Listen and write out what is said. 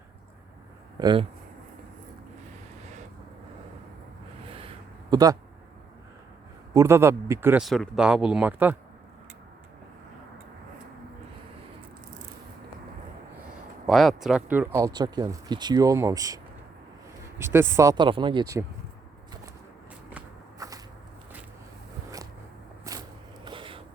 Evet. Bu da burada da bir gresör daha bulunmakta. Bayağı traktör alçak yani. Hiç iyi olmamış. İşte sağ tarafına geçeyim.